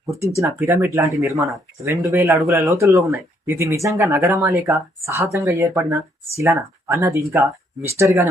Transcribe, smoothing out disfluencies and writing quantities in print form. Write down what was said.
గుర్తించిన పిరమిడ్ లాంటి నిర్మాణాలు 2000 అడుగుల లోతుల్లో ఉన్నాయి. ఇది నిజంగా నగరమా లేక సహజంగా ఏర్పడిన శిలనా అన్నది ఇంకా మిస్టరీగానే.